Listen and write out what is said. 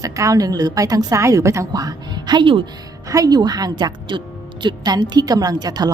สักก้าวหนึ่งหรือไปทางซ้ายหรือไปทางขวา ให้อยู่ห่างจากจุดนั้นที่กำลังจะทะเลาะ